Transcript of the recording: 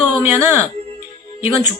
정도면은 이건.